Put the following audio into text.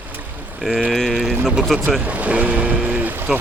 No bo to,